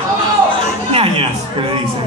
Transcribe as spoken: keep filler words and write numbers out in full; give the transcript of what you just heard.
Ñañas, que le dicen.